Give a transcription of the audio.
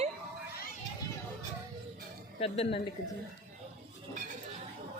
పెద్ద నంది ఇక్కడ చూడు.